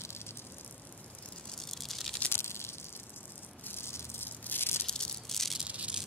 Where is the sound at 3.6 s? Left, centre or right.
Left.